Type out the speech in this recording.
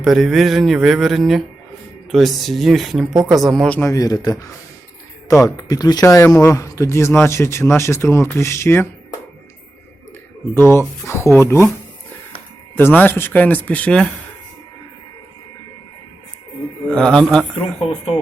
Перевірені, вивірені. Тобто їхнім показам можна вірити. Так, підключаємо тоді, значить, наші струмокліщі до входу. Ти знаєш, почекай, не спіши. Струм холостого.